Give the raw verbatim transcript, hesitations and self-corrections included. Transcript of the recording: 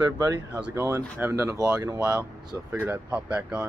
Everybody, how's it going? I haven't done a vlog in a while, so I figured I'd pop back on.